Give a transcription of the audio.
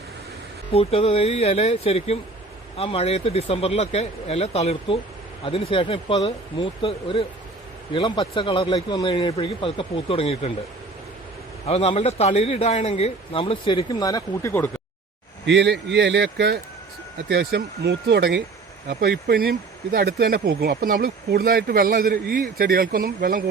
പൂത്തത് ഈ ഇല ശരിക്കും ആ മഴയത്ത് ഡിസംബറിലൊക്കെ ഇല തളിർത്തു. അതിനുശേഷം ഇപ്പോൾ അത് മൂത്ത് ഒരു ഇളം പച്ച കളറിലേക്ക് വന്നു കഴിഞ്ഞപ്പോഴേക്കും പതുക്കെ പൂത്ത് തുടങ്ങിയിട്ടുണ്ട്. അപ്പോൾ നമ്മളുടെ തളിരിടാണെങ്കിൽ നമ്മൾ ശരിക്കും നന കൂട്ടി കൊടുക്കുക. ഈ ഇലയൊക്കെ അത്യാവശ്യം മൂത്ത് തുടങ്ങി. അപ്പോൾ ഇപ്പോൾ ഇനിയും ഇത് അടുത്ത് തന്നെ പൂക്കും. അപ്പോൾ നമ്മൾ കൂടുതലായിട്ട് വെള്ളം ഇതിന് ഈ ചെടികൾക്കൊന്നും വെള്ളം.